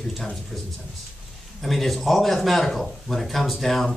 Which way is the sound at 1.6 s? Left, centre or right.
Centre.